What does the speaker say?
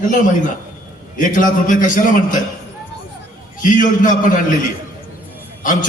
ना महिना 1 लाख रुपये कशाला म्हणताय? ही योजना आपण आणलेली आहे. आमच्या.